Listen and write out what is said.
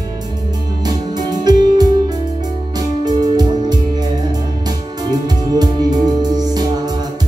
Ngồi nghe yêu thương đi xa.